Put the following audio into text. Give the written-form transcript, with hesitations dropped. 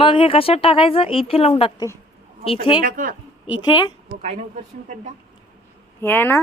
मग हे कशात टाकायचं? इथे लावून टाकते. इथे इथे. हो, काय नाही करशील गड्डा. हे आहे ना.